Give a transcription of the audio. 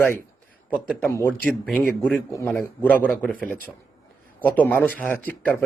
প্রত্যেকটা মসজিদ ভেঙে গুড়া গুড়া করে ফেলেছ। কত মানুষ চিৎকার।